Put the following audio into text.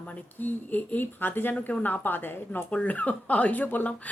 মানে কি এই ফাঁদে যেন কেউ না পা দেয়, নকল ওই যে বললাম।